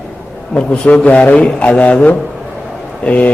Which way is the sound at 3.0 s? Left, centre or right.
Left.